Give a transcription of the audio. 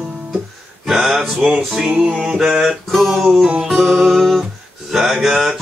Nights won't seem that colder, 'cause I got.